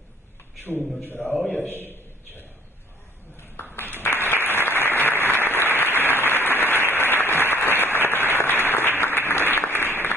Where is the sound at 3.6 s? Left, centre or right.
Left.